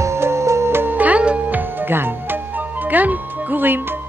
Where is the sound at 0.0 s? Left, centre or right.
Right.